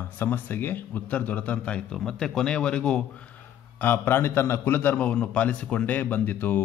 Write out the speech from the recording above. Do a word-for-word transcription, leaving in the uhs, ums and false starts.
ಸಮಸ್ಯೆಗೆ ಉತ್ತರ ದೊರೆತಂತಾಯಿತು. ಮತ್ತು ಕೊನೆಯವರೆಗೂ ಆ ಪ್ರಾಣಿ ತನ್ನ ಕುಲಧರ್ಮವನ್ನು ಪಾಲಿಸಿಕೊಂಡೇ ಬಂದಿತು.